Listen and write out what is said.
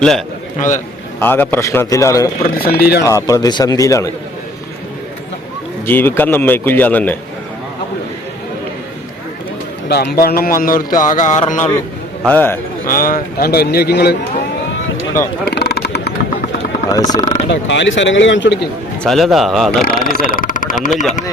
അല്ലേ? അതെ. ആകെ പ്രശ്നത്തിലാണ്. പ്രതിസന്ധിയിലാണ്. ആ, പ്രതിസന്ധിയിലാണ്. ജീവിക്കാൻ സമ്മതിക്കില്ല തന്നെ. ഇവിടെ 50 എണ്ണം വന്നവർക്ക് ആകെ 6 എണ്ണം ഉള്ളൂ. അതെ. ആ, കണ്ടോ, എന്നെ നോക്കി നിങ്ങള് കണ്ടോ? അത് ശരി. കണ്ടോ, കാലി സ്ഥലങ്ങൾ കാണിച്ചു കൊടുക്കും. സ്ഥലതാ, അതാ കാലി സ്ഥലം അന്നില്ല.